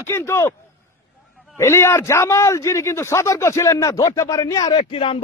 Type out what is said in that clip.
কিন্তু প্লেয়ার জামাল, যিনি কিন্তু সতর্ক ছিলেন না, ধরতে পারেননি, আরো একটি রান।